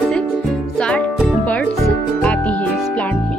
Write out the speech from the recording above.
से 60 बर्ड्स आती हैं इस प्लांट में।